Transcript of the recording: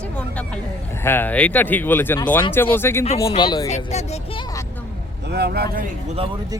মনটা ভালো হয়ে গেছে। হ্যাঁ, এইটা ঠিক বলেছেন, লঞ্চে বসে কিন্তু মন ভালো হয়ে গেছে। দেখে একদম। তবে আমরা গোদাবরীতে।